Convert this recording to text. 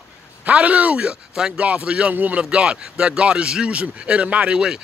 Hallelujah. Thank God for the young woman of God that God is using in a mighty way.